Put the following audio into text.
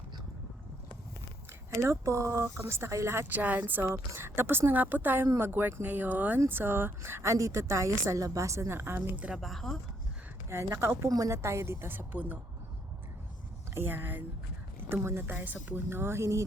Hello po! Kamusta kayo lahat dyan? So, tapos na nga po tayo mag-work ngayon. So, andito tayo sa labasan ng aming trabaho. Ayan, nakaupo muna tayo dito sa puno. Ayan, dito muna tayo sa puno.